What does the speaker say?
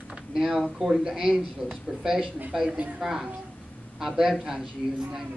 Now, according to Angela's profession of faith in Christ, I baptize you in the name of